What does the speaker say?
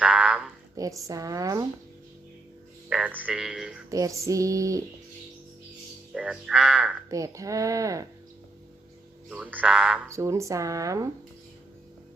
3 83 84 84 85 85 03 03.